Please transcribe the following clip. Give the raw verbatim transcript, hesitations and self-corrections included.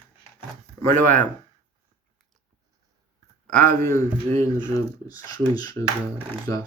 Малюємо. А він, він же швидше за, за.